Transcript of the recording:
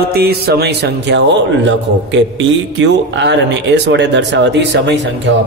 સમય સંખ્યાઓ લખો કે પી, ક્યુ, આર અને એસ વડે દર્શાવતી સમય સંખ્યાઓ.